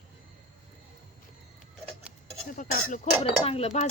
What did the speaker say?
हे बघा, आपलं खोबरं चांगलं भाज.